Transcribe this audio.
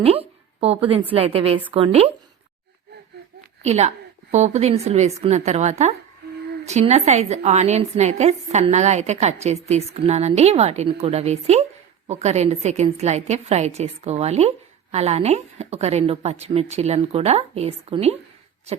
పోపు దినుసులు అయితే వేసుకోండి. ఇలా పోపు దినుసులు వేసుకున్న తర్వాత చిన్న సైజు ఆనియన్స్ని అయితే సన్నగా అయితే కట్ చేసి తీసుకున్నానండి. వాటిని కూడా వేసి ఒక 2 సెకండ్స్లో అయితే ఫ్రై చేసుకోవాలి. అలానే ఒక 2 పచ్చిమిర్చీలను కూడా వేసుకుని.